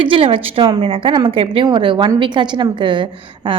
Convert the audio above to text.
ஃப்ரிட்ஜில் வச்சிட்டோம் அப்படின்னாக்கா நமக்கு எப்படியும் ஒரு 1 வீக்காச்சும் நமக்கு.